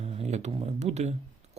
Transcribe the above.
Я думаю, буде.